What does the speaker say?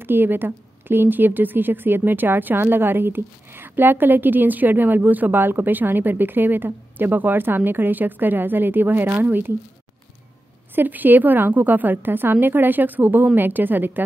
किए हुए था। क्लीन शेव जिसकी शख्सियत में चार चांद लगा रही थी। ब्लैक कलर की जीन्स शर्ट में मलबूस व बाल को पेशानी पर बिखरे हुए था। जब बगौर सामने खड़े शख्स का जायजा लेती वो हैरान हुई थी। सिर्फ शेव और आंखों का फ़र्क था। सामने खड़ा शख्स हूबहू मैक जैसा दिखता।